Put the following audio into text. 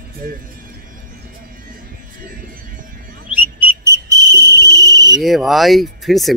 ये भाई फिर से।